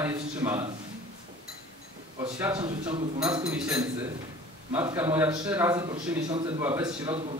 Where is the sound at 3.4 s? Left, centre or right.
Centre.